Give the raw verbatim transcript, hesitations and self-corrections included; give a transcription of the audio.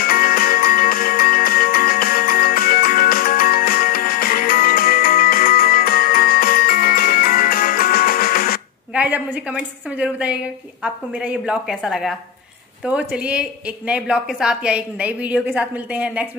Guys आप मुझे comments section में जरूर बताइएगा कि आपको मेरा ये ब्लॉग कैसा लगा। तो चलिए एक नए ब्लॉग के साथ या एक नई वीडियो के साथ मिलते हैं नेक्स्ट।